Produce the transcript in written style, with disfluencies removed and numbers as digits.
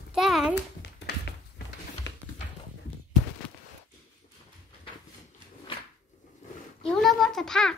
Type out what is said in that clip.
Then, you know what to pack.